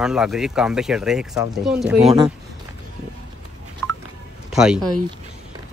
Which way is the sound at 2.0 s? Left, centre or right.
Centre.